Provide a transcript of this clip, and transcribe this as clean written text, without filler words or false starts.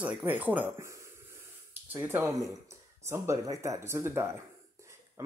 Like, wait, hold up. So you're telling me somebody like that deserves to die?